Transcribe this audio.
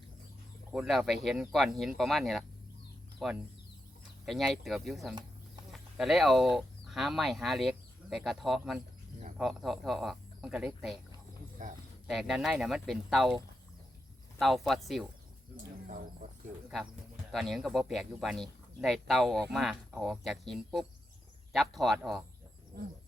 ขุดแล้วไปเห็นก้อนหินประมาณนี้ล่ะ ก้อนก็ใหญ่เติบอยู่ซ้ำก็เลยเอาหาไม้หาเหล็กไปกระเทาะมัน เทาะเทาะเทาะออก มันก็เลยแตก ครับ แตกด้านในเนี่ยมันเป็นเตา เตาฟอสซิล เตาฟอสซิล ครับ ตอนนี้มันก็บ่แปลกอยู่บานี้ ได้เตาออกมาเอาออกจากหินปุ๊บ จับถอดออก